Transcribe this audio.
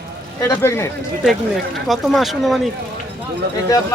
এটা pregnant. Pregnant. কত মাস অনুমানিক? এটা।